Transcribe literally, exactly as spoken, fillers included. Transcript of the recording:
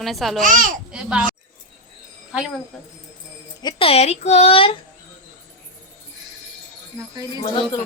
चालू आहे. खाली म्हणतो. ए, तयारी कर.